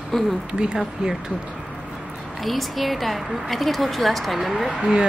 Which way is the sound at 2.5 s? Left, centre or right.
Centre.